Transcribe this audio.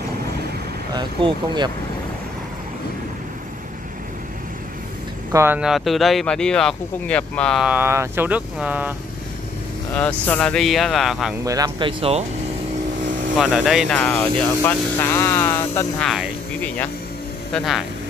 Khu công nghiệp. Còn từ đây mà đi vào khu công nghiệp mà Châu Đức Solari là khoảng 15 cây số. Còn ở đây là ở địa phận xã Tân Hải quý vị nhé. Tân Hải.